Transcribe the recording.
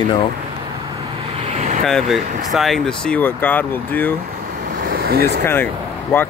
Kind of exciting to see what God will do. And just kind of walk.